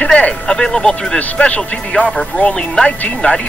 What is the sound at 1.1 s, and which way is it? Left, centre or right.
Speech, left.